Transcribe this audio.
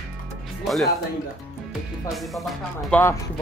Olha. Ainda. Tem que fazer pra baixar mais. Baixo.